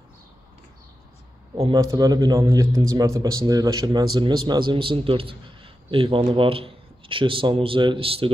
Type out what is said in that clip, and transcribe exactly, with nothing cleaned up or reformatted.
on mərtəbəli binanın yeddinci mərtəbəsində yerləşir mənzilimiz. Mənzilimizin dörd eyvanı var. iki sanuzel, istilik.